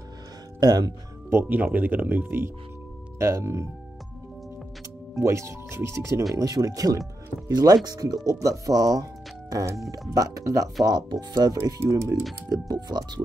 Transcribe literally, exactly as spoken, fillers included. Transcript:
Um, but you're not really gonna move the um, waist three sixty anyway, unless you wanna kill him. His legs can go up that far and back that far, but further if you remove the butt flaps.